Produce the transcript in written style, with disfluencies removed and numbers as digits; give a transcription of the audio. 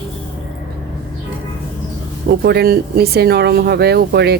উপরে নিচে নরম হবে, উপরে।